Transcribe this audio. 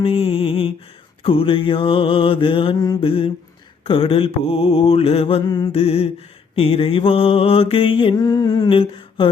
குறையாத அன்பு கடல் போல வந்து நிறைவாக என்னில்.